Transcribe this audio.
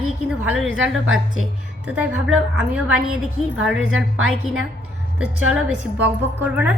কিন্তু ভালো রেজাল্টও পাচ্ছে। তো তাই ভাবলাম আমিও বানিয়ে দেখি ভালো রেজাল্ট পাই কি না। তো চলো বেশি বক বক করবো না।